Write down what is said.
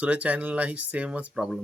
दुसऱ्या चॅनललाही सेमच प्रॉब्लेम.